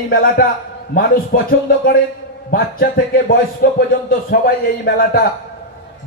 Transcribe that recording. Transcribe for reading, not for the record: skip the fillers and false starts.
এই মেলাটা মানুষ পছন্দ করেন, বাচ্চা থেকে বয়স্ক পর্যন্ত সবাই এই মেলাটা।